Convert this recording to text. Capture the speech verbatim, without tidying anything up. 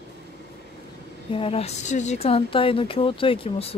いや、ラッシュ時間帯の京都駅もす